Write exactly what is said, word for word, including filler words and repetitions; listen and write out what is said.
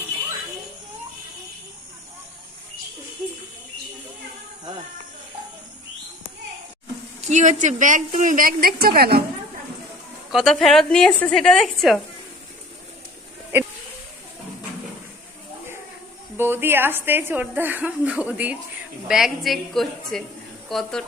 কি হচ্ছে ব্যাগ? তুমি ব্যাগ দেখছো কেন? কত ফেরত নিয়ে এসছে সেটা দেখছো? বৌদি আসতে ছোটদা বৌদির ব্যাগ চেক করছে কত।